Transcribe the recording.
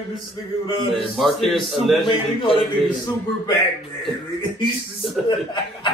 This nigga, Man, Marquez allegedly came in. Super Batman.